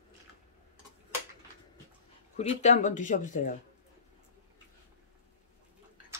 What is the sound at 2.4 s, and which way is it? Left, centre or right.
Speech, centre.